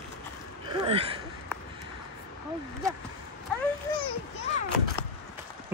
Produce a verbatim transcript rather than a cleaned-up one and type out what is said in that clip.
Oh, yeah.